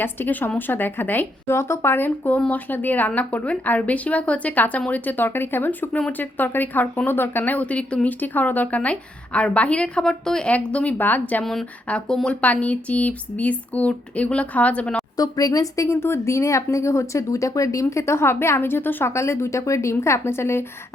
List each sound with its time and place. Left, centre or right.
0.0 s speech: left
1.5 s a woman's voice: left; by 8.1 s centre
8.2 s speech: left
11.9 s a woman's voice: centre
15.1 s speech: left
17.8 s a woman's voice: left
19.1 s a woman's voice: left